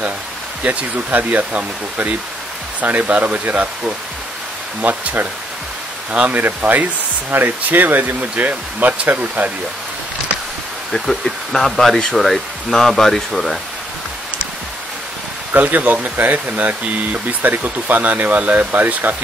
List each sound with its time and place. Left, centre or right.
0.7 s speech: right
4.8 s speech: right
6.1 s speech: right
10.9 s speech: centre
15.5 s speech: right